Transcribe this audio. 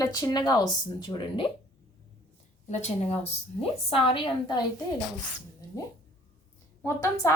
ఇలా చిన్నగా వస్తుంది చూడండి, ఇలా చిన్నగా వస్తుంది. సారీ అంతా అయితే ఇలా వస్తుందండి మొత్తం.